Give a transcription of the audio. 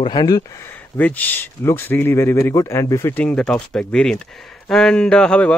Handle, which looks really very, very good and befitting the top spec variant. And however,